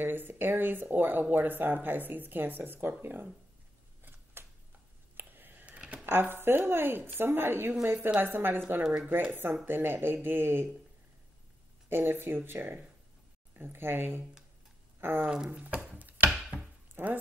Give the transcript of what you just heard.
Aries or a water sign, Pisces, Cancer, Scorpio. I feel like somebody, you may feel like somebody's going to regret something that they did in the future. Okay. Why is